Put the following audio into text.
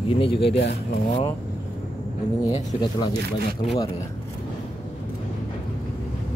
Ini juga dia nongol ininya ya, sudah terlanjur banyak keluar ya.